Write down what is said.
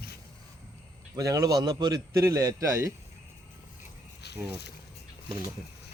അപ്പോൾ ഞങ്ങൾ വന്നപ്പോൾ ഒരു ഇത്തിരി ലേറ്റായി.